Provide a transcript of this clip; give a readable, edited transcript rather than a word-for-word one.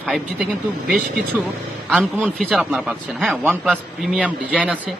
5G-তে কিন্তু বেশ কিছু আনকমন ফিচার আপনারা পাচ্ছেন। হ্যাঁ, OnePlus premium design আছে।